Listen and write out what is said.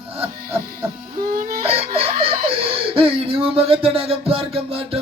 இனி உன் முகத்தை நாங்க பார்க்க மாட்டோம்.